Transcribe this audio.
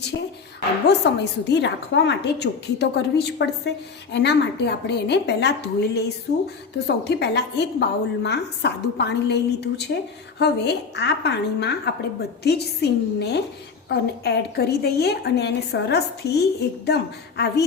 છે. લાંબો સમય સુધી રાખવા માટે ચોખ્ખી તો કરવી જ પડશે. એના માટે આપણે એને પહેલાં ધોઈ લઈશું. તો સૌથી પહેલાં એક બાઉલમાં સાદું પાણી લઈ લીધું છે. હવે આ પાણીમાં આપણે બધી જ સિંગને એડ કરી દઈએ અને એને સરસથી એકદમ આવી.